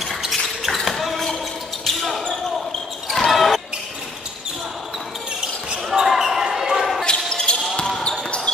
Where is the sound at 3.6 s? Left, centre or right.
Centre.